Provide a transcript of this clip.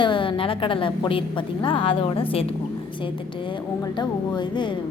நிலக்கடலை பொடி இருக்குது பார்த்தீங்களா, அதோட சேர்த்துக்கோங்க. சேர்த்துட்டு உங்கள்கிட்ட இது.